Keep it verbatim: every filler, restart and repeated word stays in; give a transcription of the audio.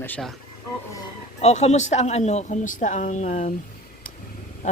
Na siya. Oo. Oh, kamusta ang ano? Kamusta ang um,